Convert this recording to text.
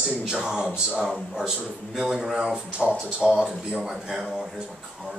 Jobs are sort of milling around from talk to talk and be on my panel, and here's my card.